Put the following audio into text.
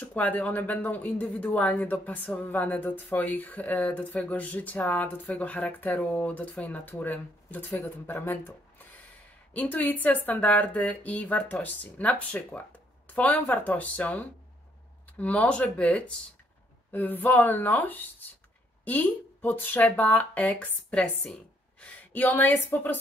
Przykłady, one będą indywidualnie dopasowywane do Twojego życia, do Twojego charakteru, do Twojej natury, do Twojego temperamentu. Intuicja, standardy i wartości. Na przykład Twoją wartością może być wolność i potrzeba ekspresji. I ona jest po prostu